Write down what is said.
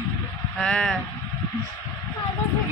হ্যাঁ।